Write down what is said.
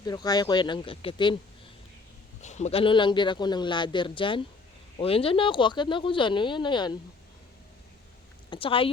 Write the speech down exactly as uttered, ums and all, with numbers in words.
Pero kaya ko yan ang akitin. Mag-ano lang din ako ng ladder dyan. O yan dyan na ako, akit na ako dyan. O yan na yan. At saka.